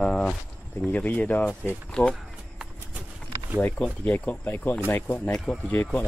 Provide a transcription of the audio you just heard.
Tenggiri ada seekor, 2 ekor, 3 ekor, 4 ekor, 5 ekor, 6 ekor, 7 ekor,